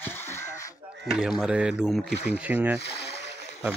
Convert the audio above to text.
ये हमारे डूम की फिनिशिंग है। अब।